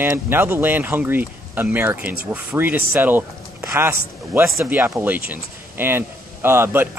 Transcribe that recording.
And now the land-hungry Americans were free to settle past west of the Appalachians, and but